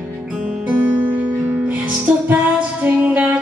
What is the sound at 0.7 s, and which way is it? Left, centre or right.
Music, right.